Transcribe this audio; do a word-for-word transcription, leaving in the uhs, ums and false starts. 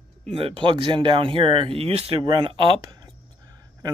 That plugs in down here. It used to run up.